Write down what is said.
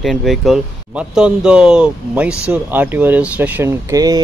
Vehicle. ಮತ್ತೊಂದು Mysuru RTO registration K.